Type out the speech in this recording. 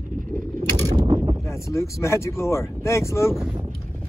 That's Luke's Magic Lure. Thanks, Luke.